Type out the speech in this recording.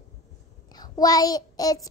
Why it's